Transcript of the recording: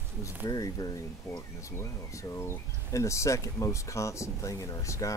Was very, very important as well. So, and the second most constant thing in our sky.